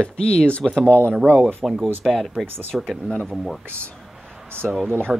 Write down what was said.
With these, with them all in a row, if one goes bad, it breaks the circuit and none of them works. So a little hard.